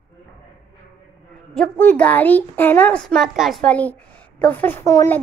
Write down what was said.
जब कोई गाड़ी है ना स्मार्ट कार्स वाली, तो फिर फ़ोन लग।